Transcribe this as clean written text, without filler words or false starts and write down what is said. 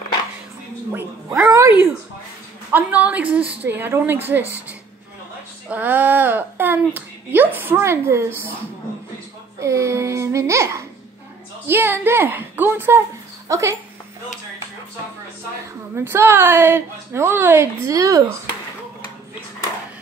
Wait, where are you? I'm non-existent. I don't exist. Your friend is in there. Yeah, in there. Go inside. Okay. I'm inside. Now what do I do?